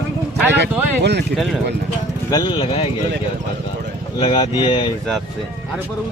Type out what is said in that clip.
बोल ना, ठीक बोल ना. गला लगाया गया क्या काका? लगा दिए हिसाब से।